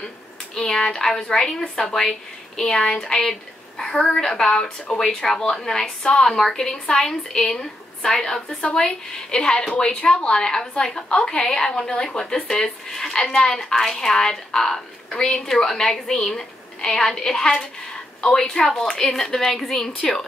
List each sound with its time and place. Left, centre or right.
0.6 s a woman's voice: centre